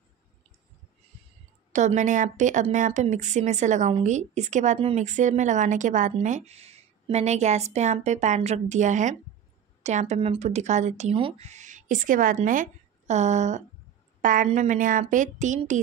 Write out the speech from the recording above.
तो अब मैं यहाँ पे मिक्सी में से लगाऊंगी। इसके बाद में मिक्सी में लगाने के बाद में मैंने गैस पे यहाँ पे पैन रख दिया है। तो यहाँ पे मैं आपको दिखा देती हूँ। इसके बाद में पैन में मैंने यहाँ पे 3 टी।